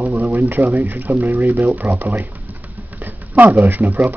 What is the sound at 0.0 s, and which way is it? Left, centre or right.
Pigeon, right.